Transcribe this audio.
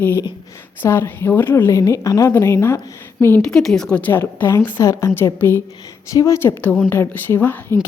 Sir, ఎవరు లేని అనాథనైనా మీ ఇంటికి తీసుకొచ్చారు, thanks sir అని చెప్పి శివ చెప్తూ ఉంటాడు. శివ.